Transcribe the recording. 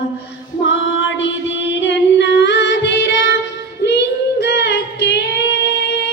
ಮಾಡಿದಿರೆನ್ನದಿರ ಲಿಂಗಕ್ಕೆ.